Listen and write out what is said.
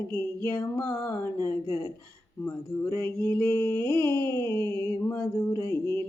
மாநகர் மதுரையிலே, மதுரையிலே.